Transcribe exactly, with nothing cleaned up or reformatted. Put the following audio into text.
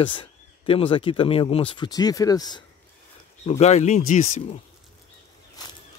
Temos aqui também algumas frutíferas. Lugar lindíssimo.